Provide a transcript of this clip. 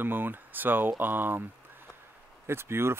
The moon. So it's beautiful.